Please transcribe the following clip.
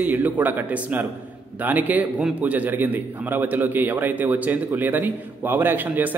ఇళ్లు కూడా కట్టేస్తున్నారు. దానికే భూమి పూజ జరిగింది. అమరావతిలోకి ఎవరైతే వచ్చేందుకు లేదని ఓవర్ యాక్షన్ చేశారో.